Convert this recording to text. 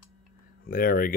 There we go.